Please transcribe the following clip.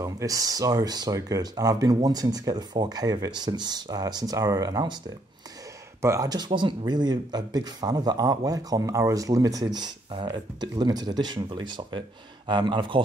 It's so, so good. And I've been wanting to get the 4K of it since Arrow announced it. But I just wasn't really a big fan of the artwork on Arrow's limited edition release of it. And of course,